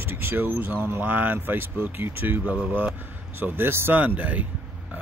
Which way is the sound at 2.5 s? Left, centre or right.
Right.